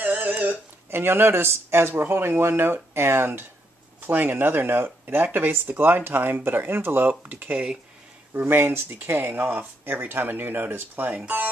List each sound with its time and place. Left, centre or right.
0.0 s a sound: right
0.8 s speech: right
4.0 s speech: right
7.1 s speech: right
7.5 s speech: right
8.3 s speech: right